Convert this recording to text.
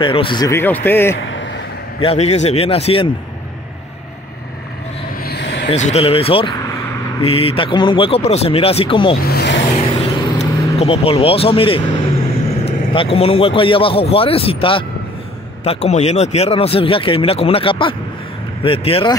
Pero si se fija usted, ya fíjese bien así en su televisor. Y está como en un hueco, pero se mira así como polvoso, mire. Está como en un hueco ahí abajo Juárez y está como lleno de tierra. No se fija que mira como una capa de tierra.